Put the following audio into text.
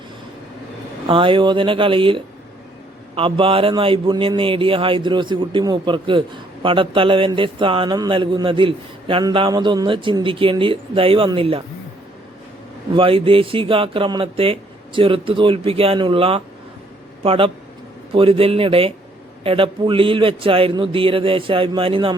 ആയോധനകലയിൽ അപാര നൈപുണ്യം നേടിയ ഹൈദ്രോസിക്കുട്ടി മൂപ്പർക്ക് പടത്തലവന്റെ സ്ഥാനം നൽകുന്നതിൽ രണ്ടാമതൊന്ന് ചിന്തിക്കേണ്ടതായി വന്നില്ല. വൈദേശികാക്രമണത്തെ ചെറുത്തു തോൽപ്പിക്കാനുള്ള പടപ്പൊരുതലിനിടെ എടപ്പുള്ളിയിൽ വെച്ചായിരുന്നു ധീരദേശാഭിമാനി.